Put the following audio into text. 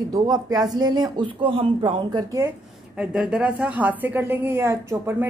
दो आप प्याज ले लें, उसको हम ब्राउन करके दरदरा सा हाथ से कर लेंगे या चॉपर में।